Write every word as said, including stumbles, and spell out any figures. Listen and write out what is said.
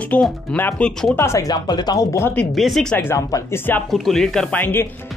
दोस्तों मैं आपको एक छोटा सा एग्जांपल देता हूं, बहुत ही बेसिक सा एग्जांपल, इससे आप खुद को रिलेट कर पाएंगे।